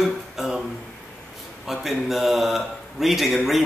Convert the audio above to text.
I've been reading and